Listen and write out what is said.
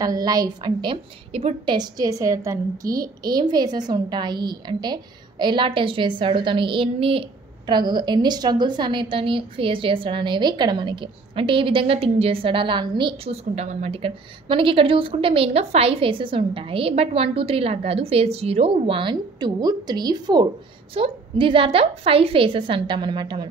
Life అంటే ఇప్పుడు test చేసే తనకి ఏం ఫేసెస్ ఉంటాయి అంటే ఎలా టెస్ట్ చేస్తాడు తను, ఎన్ని స్ట్రగుల్స్ అనేవి తను ఫేస్ చేస్తాడు అనేవి ఇక్కడ మనకి, అంటే ఏ విధంగా థింక్ చేస్తాడు అలా అన్నీ చూసుకుంటాం అనమాట. ఇక్కడ మనకి ఇక్కడ చూసుకుంటే మెయిన్గా 5 ఫేసెస్ ఉంటాయి. బట్ 1 2 3 లాగా కాదు, phase 0 1 2 3 4. So these are the 5 phases అంటాం అనమాట మనం.